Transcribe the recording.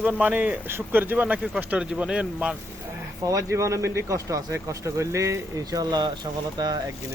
জীবন মানে সুখের জীবন নাকি কষ্টের জীবন? প্রবাস জীবনে মেনলি কষ্ট আছে, কষ্ট করলে ইনশাল্লাহ সফলতা একদিন।